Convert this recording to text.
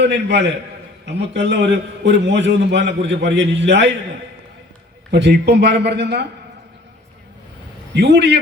ബാല നമുക്കെല്ലാം ഒരു മോശമൊന്നും ബാലനെ കുറിച്ച് പറയാനില്ലായിരുന്നു. പക്ഷെ ഇപ്പം ബാലൻ പറഞ്ഞെന്നാ UDF.